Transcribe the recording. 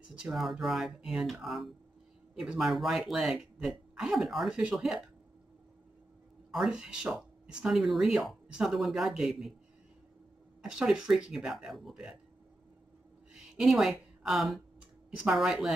It's a 2-hour drive, and it was my right leg that I have an artificial hip. Artificial. It's not even real. It's not the one God gave me. I've started freaking about that a little bit. Anyway, it's my right leg.